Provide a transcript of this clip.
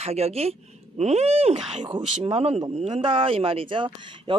가격이 아이고 10만원 넘는다 이 말이죠.